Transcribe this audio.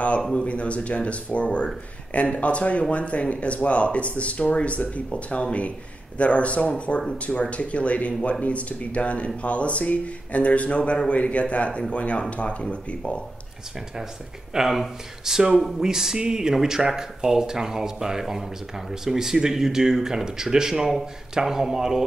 Moving those agendas forward. And I'll tell you one thing as well, it's the stories that people tell me that are so important to articulating what needs to be done in policy, and there's no better way to get that than going out and talking with people. That's fantastic. So we see, we track all town halls by all members of Congress, and we see that you do kind of the traditional town hall model.